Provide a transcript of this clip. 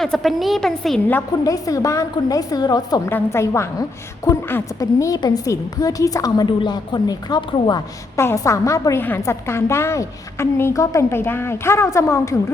อาจจะเป็นหนี้เป็นสินแล้วคุณได้ซื้อบ้านคุณได้ซื้อรถสมดังใจหวัง คุณอาจจะเป็นหนี้เป็นสินเพื่อที่จะเอามาดูแลคนในครอบครัว แต่สามารถบริหารจัดการได้ อันนี้ก็เป็นไปได้ ถ้าเราจะมองถึง